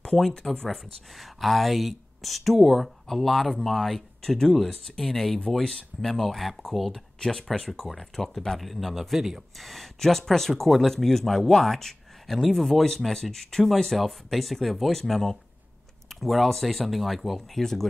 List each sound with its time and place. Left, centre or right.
0.0 s speech: centre
1.1 s speech: centre
6.9 s speech: centre
9.6 s speech: centre